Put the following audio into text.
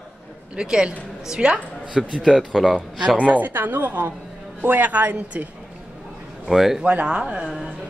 Lequel? Celui-là? Ce petit être-là, charmant. Ça, c'est un orant. Orant. Ouais. Voilà.